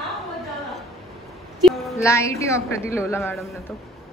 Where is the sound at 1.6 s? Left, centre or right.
Centre.